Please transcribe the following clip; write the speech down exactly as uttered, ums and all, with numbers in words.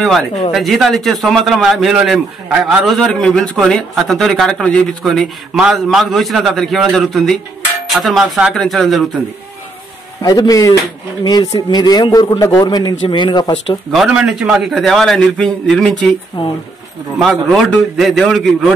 ఇవ్వాలి. కానీ జీతాలు ఇచ్చే స్తోమతలో మేలో లేము. ఆ రోజు వరకు మేము పిలుచుకొని అతనితో కార్యక్రమం చేయించుకొని మా మాకు దోచినంత అతనికి ఇవ్వడం జరుగుతుంది. అతను మాకు సహకరించడం జరుగుతుంది. అయితే మీ మీరు ఏం కోరుకుంటున్నారు గవర్నమెంట్ నుంచి మెయిన్ గా? ఫస్ట్ గవర్నమెంట్ నుంచి మాకు ఇక్కడ దేవాలయం నిర్మించి మాకు రోడ్డు, దేవుడికి రోడ్డు.